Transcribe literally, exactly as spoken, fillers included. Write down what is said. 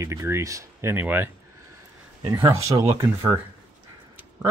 Need to grease anyway. And you're also looking for